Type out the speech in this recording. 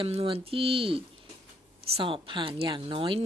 ำนวนที่ สอบผ่านอย่างน้อย